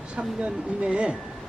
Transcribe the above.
3년 이내에.